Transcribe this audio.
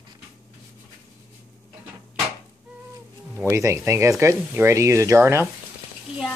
What do you think? Think that's good? You ready to use a jar now? Yeah.